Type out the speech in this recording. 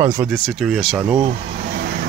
For this situation? Who?